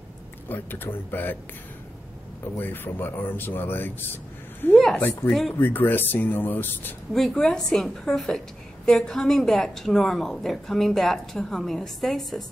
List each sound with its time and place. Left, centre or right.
0.5 s speech: left
2.5 s speech: left
5.3 s a woman's voice: centre
5.6 s speech: left
7.2 s a woman's voice: centre